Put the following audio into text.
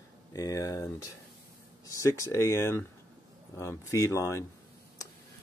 And 6AN feed line.